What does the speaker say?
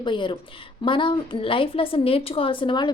అయిపోయారు. మనం life lesson నేర్చుకోవాల్సిన వాళ్ళు.